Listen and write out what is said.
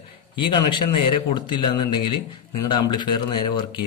ഈ കണക്ഷൻ നേരെ കൊടുത്തില്ല എന്നുണ്ടെങ്കിൽ നിങ്ങളുടെ ആംപ്ലിഫയർ നേരെ വർക്ക് ചെയ്യില്ല.